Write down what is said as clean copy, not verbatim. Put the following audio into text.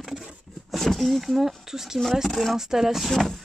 C'est uniquement tout ce qui me reste de l'installation.